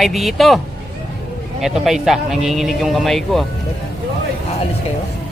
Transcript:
Ay dito. Ito pa isa, nanginginig yung kamay ko. Aalis kayo?